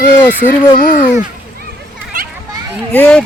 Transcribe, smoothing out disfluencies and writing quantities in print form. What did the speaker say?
Oh Suribabu A.